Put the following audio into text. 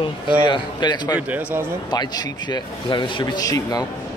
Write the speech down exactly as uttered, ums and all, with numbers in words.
So yeah, go to the expo. Good days, hasn't it? Buy cheap shit, because everything should be cheap now.